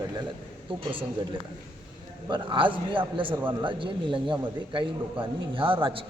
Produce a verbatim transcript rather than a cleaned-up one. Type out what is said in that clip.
घडलेला आहे, तो प्रसंग घडलेला आहे. पण आज मी आपल्या सर्वांना जे निलंग्यामध्ये काही लोकांनी ह्या राजकीय.